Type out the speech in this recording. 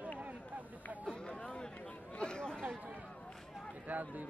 ଏଟା ଦୁଇ।